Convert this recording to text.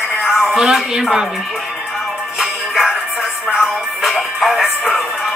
Hold on to Bobby.